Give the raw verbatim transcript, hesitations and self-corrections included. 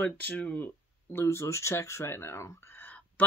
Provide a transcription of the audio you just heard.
To lose those checks right now.